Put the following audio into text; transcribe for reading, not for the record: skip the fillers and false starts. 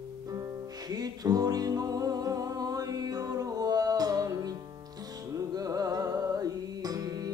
一人の夜は三つがいい。